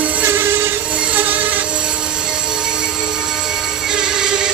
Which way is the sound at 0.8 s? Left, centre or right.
Right.